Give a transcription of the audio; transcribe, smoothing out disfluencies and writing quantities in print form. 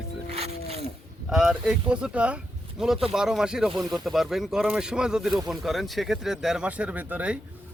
আর এই কচুটা মূলত 12 মাসই রোপণ করতে পারবেন। গরমের সময় যদি রোপণ করেন সেক্ষেত্রে 1.5 মাসের ভেতরেই